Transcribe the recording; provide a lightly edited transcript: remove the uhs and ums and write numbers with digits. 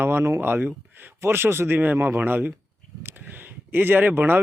ભણાવવાનું આવ્યું. વર્ષો સુધી મેં એમાં ભણાવ્યું. એ જ્યારે ભણાવ્યું.